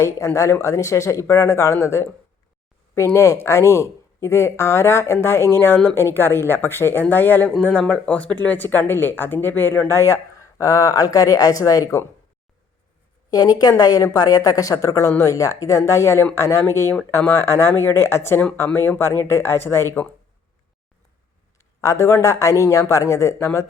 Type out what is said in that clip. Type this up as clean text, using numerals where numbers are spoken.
എന്തായാലും അതിനുശേഷം ഇപ്പോഴാണ് കാണുന്നത്. പിന്നെ അനി, ഇത് ആരാ എന്താ എങ്ങനെയാണെന്നും എനിക്കറിയില്ല. പക്ഷേ എന്തായാലും ഇന്ന് നമ്മൾ ഹോസ്പിറ്റലിൽ വെച്ച് കണ്ടില്ലേ, അതിന്റെ പേരിലുണ്ടായ ആൾക്കാരെ അയച്ചതായിരിക്കും. എനിക്കെന്തായാലും പറയത്തക്ക ശത്രുക്കളൊന്നുമില്ല. ഇതെന്തായാലും അനാമികയും അനാമികയുടെ അച്ഛനും അമ്മയും പറഞ്ഞിട്ട് അയച്ചതായിരിക്കും. അതുകൊണ്ടാണ് അനി ഞാൻ പറഞ്ഞത് നമ്മൾ.